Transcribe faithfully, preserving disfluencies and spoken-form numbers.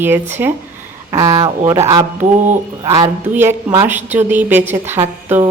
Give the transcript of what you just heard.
গিয়েছে। ওর আব্বু আর দুই এক মাস যদি বেঁচে থাকতো।